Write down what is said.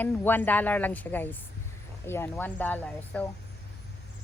$1 lang siya, guys. Ayan, $1. So,